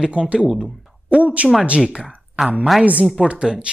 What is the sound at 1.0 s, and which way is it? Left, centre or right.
Speech, right.